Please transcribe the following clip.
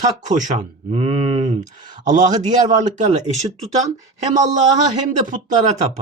koşan. Allah'ı diğer varlıklarla eşit tutan, hem Allah'a hem de putlara tapan.